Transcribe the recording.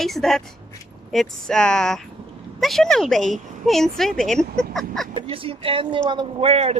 Is that it's National Day in Sweden. Have you seen anyone wear the